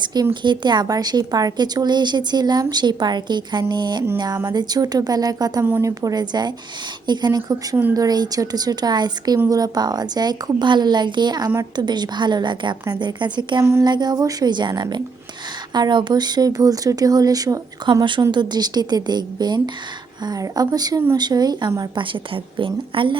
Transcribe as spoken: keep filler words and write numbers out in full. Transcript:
Ice cream খেতে আবার সেই পার্কে চলে এসেছিলাম। সেই পার্কে এখানে আমাদের ছোটোবেলার কথা মনে পড়ে যায়। এখানে খুব সুন্দর এই ছোট ছোট আইসক্রিমগুলো পাওয়া যায়, খুব ভালো লাগে। আমার তো বেশ ভালো লাগে, আপনাদের কাছে কেমন লাগে অবশ্যই জানাবেন। আর অবশ্যই ভুল ত্রুটি হলে ক্ষমা সুন্দর দৃষ্টিতে দেখবেন, আর অবশ্যই মশাই আমার পাশে থাকবেন। আল্লাহ।